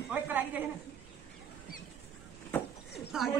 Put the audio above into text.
ओए, करा की गई ना।